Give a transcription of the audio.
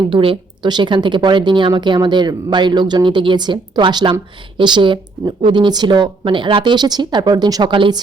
দূরে। তো সেখান থেকে পরের দিনই আমাকে আমাদের বাড়ির লোকজন নিতে গিয়েছে। তো আসলাম, এসে ওই দিনই ছিল, মানে রাতে এসেছি, তারপর দিন সকালেই।